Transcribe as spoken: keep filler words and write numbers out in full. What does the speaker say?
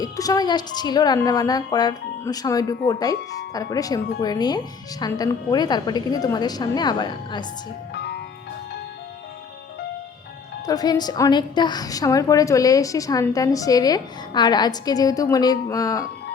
একটু সময় জাস্ট ছিল রান্না বান্না করার সময়টুকু ওটাই। তারপরে শ্যাম্পু করে নিয়ে স্নান টান করে তারপরে কিন্তু তোমাদের সামনে আবার আসছি। তো ফ্রেন্ডস, অনেকটা সময় পরে চলে এসেছি স্নান টান সেরে। আর আজকে যেহেতু মানে।